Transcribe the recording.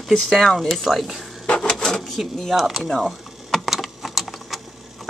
The sound is like, keep me up, you know.